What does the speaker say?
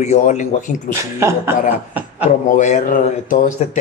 El lenguaje inclusivo para promover todo este tema.